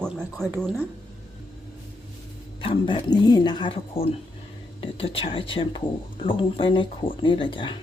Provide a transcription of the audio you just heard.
วดไว้คอยดูนะ ทำแบบนี้นะคะทุกคน เดี๋ยวจะใช้แชมพูลงไปในขวดนี้เลยจ้ะ